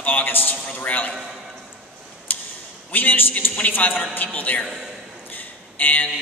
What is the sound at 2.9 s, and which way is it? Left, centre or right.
A man's voice, left.